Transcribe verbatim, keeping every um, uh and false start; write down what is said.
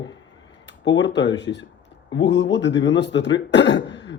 Повертаючись, вуглеводи дев'яносто три.